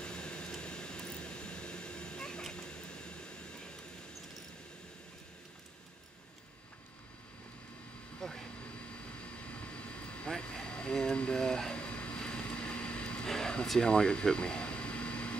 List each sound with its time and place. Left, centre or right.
0.0 s vehicle: centre
8.2 s vehicle: centre
9.2 s vehicle: left
13.3 s a sound: centre